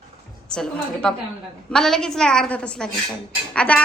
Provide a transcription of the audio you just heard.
चल भाकरी पाप. मला लगेच अर्धा तास लागेल, चालेल. आता.